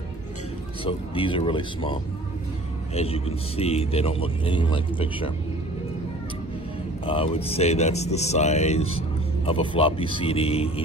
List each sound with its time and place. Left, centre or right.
0.8 s speech: centre
7.1 s speech: centre